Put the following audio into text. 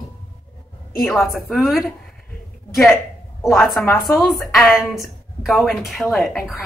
Eat lots of food, get lots of muscles, and go and kill it and crush.